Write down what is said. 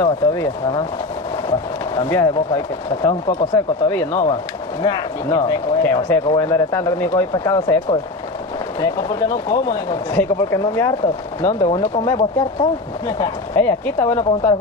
Todavía, ajá. También de boca ahí que está un poco seco todavía, ¿no va? Nah, no, seco, que seco voy a andar estando, ni cojo pescado seco. Seco porque no como, digo. Seco porque no me harto. No, hombre, uno come, vos te hartás. Ey, aquí está bueno para juntar.